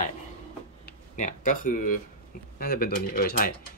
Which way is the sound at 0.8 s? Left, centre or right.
Left.